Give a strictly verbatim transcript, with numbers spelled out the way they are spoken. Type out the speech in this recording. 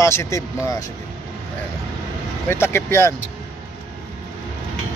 Positive mga positive. Ayan. May takip yan.